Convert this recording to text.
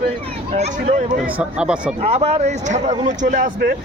ছিল এবং আবার এই ছাতাগুলো চলে আসবে।